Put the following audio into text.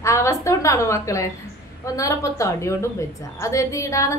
അവസ്ഥ കൊണ്ടാണ് മക്കളെ. ഒന്നേറെപ്പോ തടി കൊണ്ടും വെച്ച അത് കരുതി ഇടാതെ.